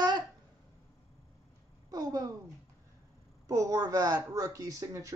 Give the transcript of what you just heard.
Bobo. Bo Horvat, rookie signature.